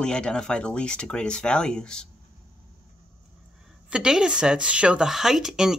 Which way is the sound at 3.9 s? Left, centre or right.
Centre.